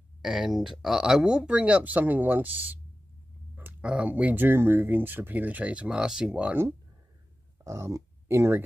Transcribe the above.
And I will bring up something once we do move into the Peter J. Tomasi one, in